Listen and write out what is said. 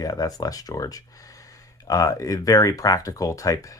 Yeah, that's Les George. A very practical type.